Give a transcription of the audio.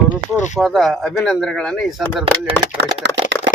ಹೃತ್ಪೂರ್ವಕವಾದ ಅಭಿನಂದನೆಗಳನ್ನು ಈ ಸಂದರ್ಭದಲ್ಲಿ ಹೇಳಿ ಬಯಸ್ತೇನೆ.